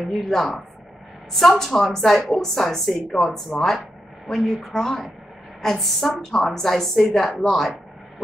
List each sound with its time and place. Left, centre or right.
0.0 s a woman's voice: centre
1.6 s a woman's voice: centre
3.5 s speech: centre
4.3 s a woman's voice: centre